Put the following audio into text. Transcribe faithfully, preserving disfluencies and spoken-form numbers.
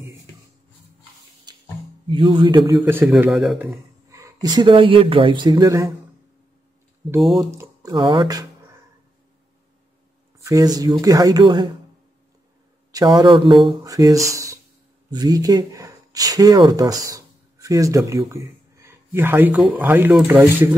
U V W के signal आ जाते हैं। इसी तरह ये ड्राइव सिग्नल हैं, दो आठ फेज़ you के हाई लो है, चार और नौ फेज़ we के, छः और दस फेज़ डब्ल्यू के। ये हाई को high low drive signal.